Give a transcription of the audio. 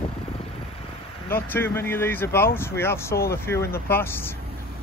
Not too many of these about. We have sold a few in the past.